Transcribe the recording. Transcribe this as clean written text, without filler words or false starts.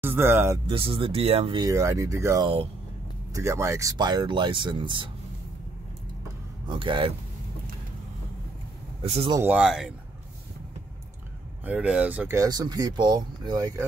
This is the DMV that I need to go to get my expired license. Okay. This is the line. There it is. Okay, there's some people. You're like,